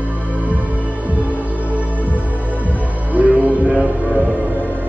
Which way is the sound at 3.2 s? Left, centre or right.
Right.